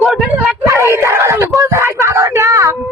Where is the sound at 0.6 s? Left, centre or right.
Right.